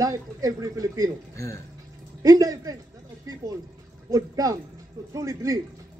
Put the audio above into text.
Life of every Filipino. In the event that our people would come to truly believe.